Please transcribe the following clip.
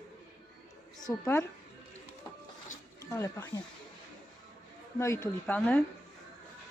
Super. Ale pachnie. No i tulipany.